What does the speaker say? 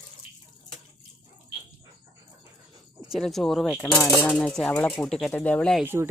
ഇച്ചിരി ചോറ് വെക്കണം. എന്തിനാന്ന് വെച്ചാൽ അവളെ കൂട്ടിക്കയറ്റ അവളെ അഴിച്ചു വിട്ട്.